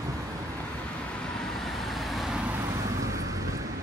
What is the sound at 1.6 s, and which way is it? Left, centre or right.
Vehicle, centre.